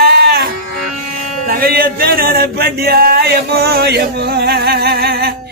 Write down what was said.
நகையத்தை நினைப்பண்டியா எமோ எமோ.